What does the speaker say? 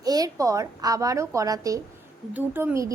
এরপর আবারও কড়াতে দুটো।